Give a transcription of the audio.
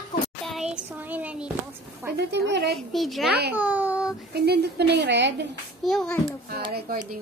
Guys, so ay nandito ako sa kwarto Pindutin mo yung red. ni Draco. Pinindot mo na yung red. Yung ano po. Ah, recording.